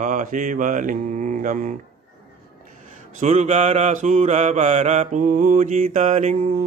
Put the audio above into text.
शिवलिङ्गम्। सुरगरसुरवरपूजितलिङ्गं।